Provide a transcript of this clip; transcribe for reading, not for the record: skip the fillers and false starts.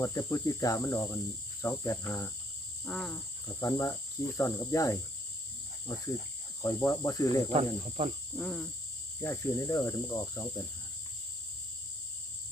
วดแต่พฤศจิกามันออกกัน285 ก็ฝันว่าขี่ซ่อนกับยายเอาซื้อข่อยบ่ซื้อเลขไว้นั่น เขาปั้น อืม ยายซื้อในเด้อแต่มันก็ออก285